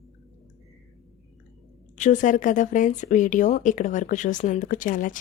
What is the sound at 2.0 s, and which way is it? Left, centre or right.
Speech, left.